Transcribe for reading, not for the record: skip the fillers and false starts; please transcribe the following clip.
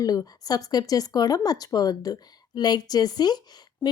Subscribe చేసుకోవడం మర్చిపోవద్దు. Like చేసి మీ.